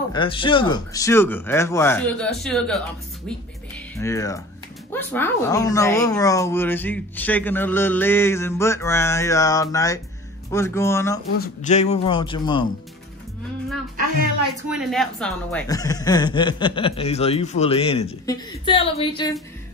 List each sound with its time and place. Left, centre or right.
0.1 s speech: centre
3.9 s speech: centre
11.3 s speech: left
14.7 s speech: centre